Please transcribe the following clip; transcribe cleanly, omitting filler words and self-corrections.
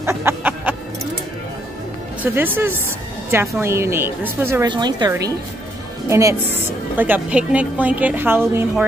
So this is definitely unique. This was originally 30, and it's like a picnic blanket Halloween Horror.